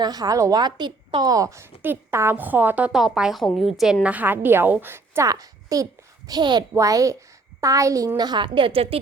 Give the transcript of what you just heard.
นะคะ หรือว่าติดต่อติดตามคอต่อๆไปของยูเจนนะคะ เดี๋ยวจะติดเพจไว้ใต้ลิงก์นะคะ เดี๋ยวจะติด